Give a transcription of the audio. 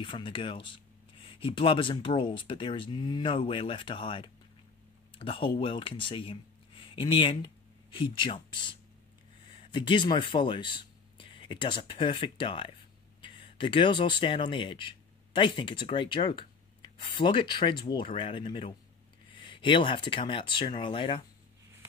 From the girls. He blubbers and brawls, but there is nowhere left to hide. The whole world can see him. In the end, he jumps. The Gizmo follows. It does a perfect dive. The girls all stand on the edge. They think it's a great joke. Floggett treads water out in the middle. He'll have to come out sooner or later.